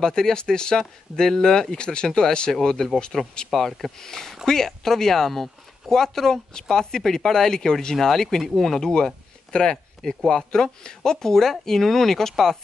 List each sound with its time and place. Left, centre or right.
0.0 s speech: centre
3.1 s speech: centre